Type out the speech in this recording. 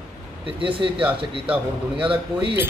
تے اسے اتہاس چ کیتا، ہور دنیا دا کوئی۔